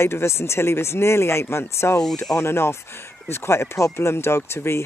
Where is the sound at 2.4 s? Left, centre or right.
Left.